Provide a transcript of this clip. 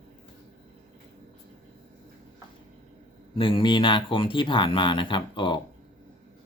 1 มีนาคมที่ผ่านมานะครับ ออก